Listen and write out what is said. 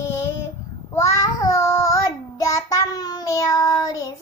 Wahlul 'uqdatam min.